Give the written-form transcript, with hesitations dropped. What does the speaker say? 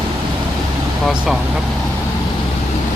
พอ2ครับ